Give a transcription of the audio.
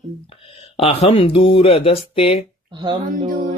Aham dūradaste. Aham.